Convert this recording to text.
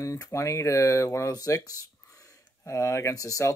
120-106 against the Celtics.